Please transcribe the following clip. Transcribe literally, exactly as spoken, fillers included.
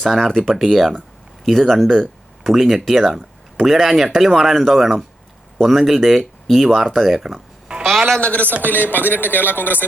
സ്ഥാനാർത്ഥി പട്ടികയാണ്. ഇത് കണ്ട് പുള്ളി ഞെട്ടിയതാണ്. പുള്ളിയുടെ ആ ഞെട്ടൽ മാറാൻ എന്തോ വേണം? ഒന്നെങ്കിൽ ദേ ഈ വാർത്ത കേൾക്കണം. പാലാ നഗരസഭയിലെ പതിനെട്ട് കേരള കോൺഗ്രസ്.